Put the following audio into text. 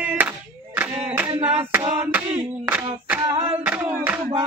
নাচনি।